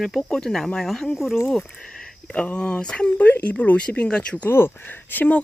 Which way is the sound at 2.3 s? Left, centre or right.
Left.